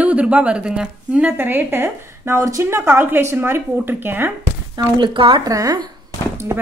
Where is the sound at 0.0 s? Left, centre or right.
Right.